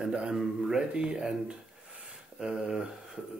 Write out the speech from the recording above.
And I'm ready and